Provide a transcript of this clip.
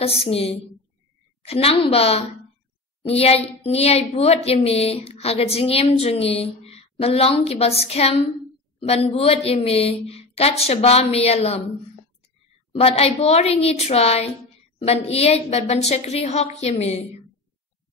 Kasngi. Khnang ba ngiai buat yeme haga jingem jungi malong ki bas khem ban buat yeme kat shaba meyalam. But I boring try ban iej but ban chakri hok yeme.